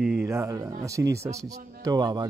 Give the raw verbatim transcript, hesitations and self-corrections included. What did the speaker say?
La, la, la sinistra si trovava.